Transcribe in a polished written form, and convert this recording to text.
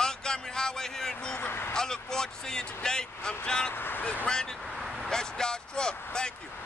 Montgomery Highway here in Hoover. I look forward to seeing you today. I'm Jonathan. This is Brandon. That's your Dodge truck. Thank you.